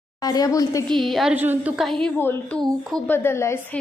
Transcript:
आर्या बोलते की अर्जुन, तू काहीही बोल, तू खूप बदललायस हे.